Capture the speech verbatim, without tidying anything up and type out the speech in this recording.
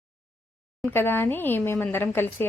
కదా అని మేమందరం కలిసి.